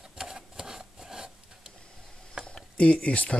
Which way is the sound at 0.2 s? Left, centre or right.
Centre.